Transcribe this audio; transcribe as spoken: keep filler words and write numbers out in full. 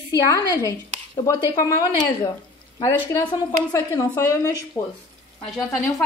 Né, gente? Eu botei com a maionese, ó. Mas as crianças não comem isso aqui não, só eu e meu esposo. Não adianta nem eu